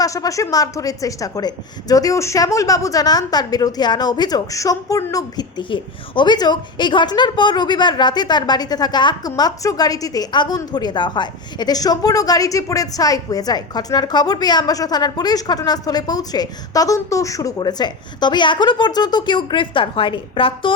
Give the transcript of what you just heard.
পাশাপাশি মারধরের চেষ্টা করেন। যদিও শ্যামল বাবু জানান, তার বিরুদ্ধে আনা অভিযোগ সম্পূর্ণ ভিত্তিহীন। অভিযোগ, এই ঘটনার পর রবিবার রাতে তার বাড়িতে থাকা একমাত্র গাড়িটিতে আগুন ধরিয়ে দেওয়া হয়। এতে সম্পূর্ণ গাড়িটি পুড়ে ছাই হয়ে যায়। ঘটনার খবর পেয়ে আমবাসা থানার পুলিশ ঘটনাস্থলে পৌঁছে তদন্ত শুরু করেছে। তবে এখনো পর্যন্ত কেউ গ্রেফতার হয়নি। প্রাক্তন।